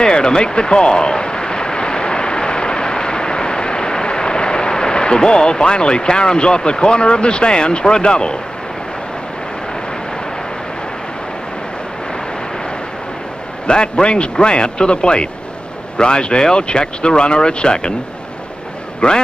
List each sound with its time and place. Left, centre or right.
0.0 s a sound: left
13.7 s speech: left
18.9 s speech: left